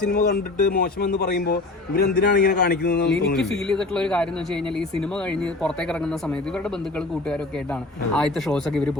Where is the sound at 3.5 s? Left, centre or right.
Centre.